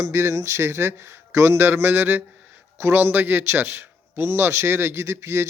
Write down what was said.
Birinin şehre göndermeleri Kur'an'da geçer. Bunlar şehre gidip yiyecek.